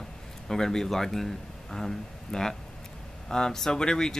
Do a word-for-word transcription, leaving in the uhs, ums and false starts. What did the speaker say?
We're gonna be vlogging um, that. Um, so what are we doing?